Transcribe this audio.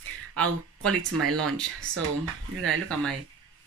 I'll call it my lunch. So you guys, look at my.